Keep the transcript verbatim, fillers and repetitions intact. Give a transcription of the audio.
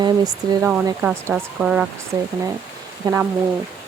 মিস্ত্রিরা অনেক কাজ টাজ করে রাখছে এখানে। এখানে আম্মু।